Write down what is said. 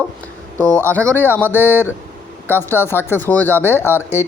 তো আশা করি আমাদের কাজটা সাকসেস হয়ে যাবে। আর এই